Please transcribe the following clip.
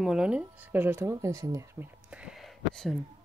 Molones, que os los tengo que enseñar. Mira, son.